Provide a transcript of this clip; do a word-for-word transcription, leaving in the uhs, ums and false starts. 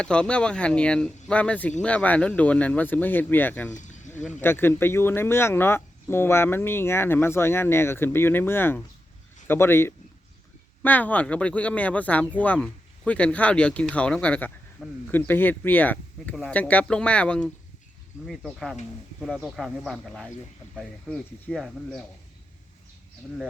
ถอเมื่อวังหันเนียนว่ามันสิเมื่อบ้านโดนๆนั่นว่าสิมาเฮ็ดเวียกกัน มื้ออื่น ก็ขึ้นไปอยู่ในเมืองเนาะหมู่ว่ามันมีงานให้มาซอยงานแหน่ก็ขึ้นไปอยู่ในเมือง ก็บ่ได้ มาฮอดก็บ่ได้คุยกับแม่เพราะสามความคุยกันข้าวเดียวกินข้าวนำกันแล้วก็ มัน ขึ้นไปเฮ็ดเวียก มีธุระ จังกลับลงมาวัง มันมีตัวข้างธุระตัวข้างในบ้านก็หลายอยู่กันไป คือสิเคลียร์ให้มันแล้ว ให้มันแล้ว